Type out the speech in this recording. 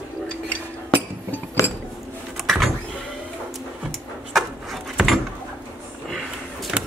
Work.